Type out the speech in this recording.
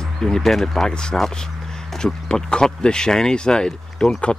When you bend it back, it snaps. So, but cut the shiny side. Don't cut.